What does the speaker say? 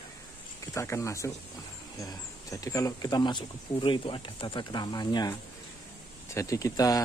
Kita akan masuk ya. Jadi kalau kita masuk ke pura itu ada tata keramanya. Jadi kita